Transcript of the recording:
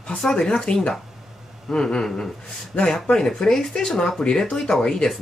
パスワード入れなくていいんだ。うんうんうん。だからやっぱりね、プレイステーションのアプリ入れといた方がいいです。